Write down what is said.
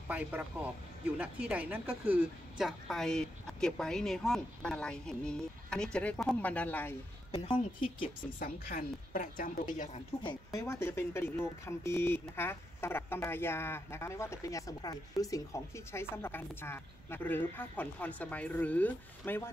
ไปประกอบอยู่ณที่ใดนั่นก็คือจะไปเก็บไว้ในห้องบรรลัยแห่งนี้ อันนี้จะเรียกว่าห้องบรรลัย เป็นห้องที่เก็บสิ่งสำคัญประจำโรงพยาบาลทุกแห่ง ไม่ว่าจะเป็นกระดิ่งโลงคัมภีร์นะคะตำรับตำรายานะคะไม่ว่าจะเป็นยาสมุนไพรหรือสิ่งของที่ใช้สำหรับการบูชาหรือผ้าผ่อนทอนสบายหรือไม่ว่า